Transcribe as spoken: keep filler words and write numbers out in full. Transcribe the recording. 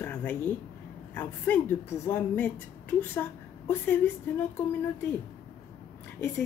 Travailler afin de pouvoir mettre tout ça au service de notre communauté. Et c'est